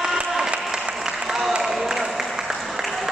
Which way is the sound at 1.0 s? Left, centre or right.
Centre.